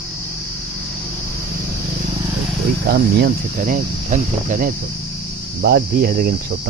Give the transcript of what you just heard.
कोई काम नियम से करें, ढंग से करें तो बात भी है, लेकिन।